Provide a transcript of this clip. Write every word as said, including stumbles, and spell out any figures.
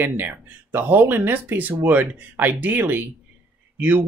In there. The hole in this piece of wood, ideally, you